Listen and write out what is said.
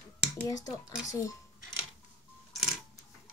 Y esto así.